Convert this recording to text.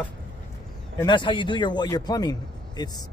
And that's how you do your plumbing. It's